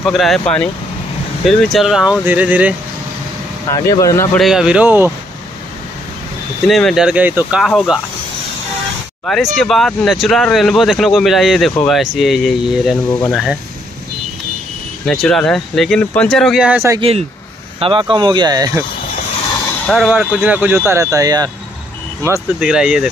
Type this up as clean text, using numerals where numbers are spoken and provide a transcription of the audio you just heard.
पक रहा है पानी, फिर भी चल रहा हूँ धीरे धीरे, आगे बढ़ना पड़ेगा वीरो। इतने में डर गई तो क्या होगा। बारिश के बाद नेचुरल रेनबो देखने को मिला। ये देखो गाइस, ये रेनबो बना है, नेचुरल है, लेकिन पंचर हो गया है साइकिल, हवा कम हो गया है। हर बार कुछ ना कुछ होता रहता है यार। मस्त दिख रहा है ये देखो।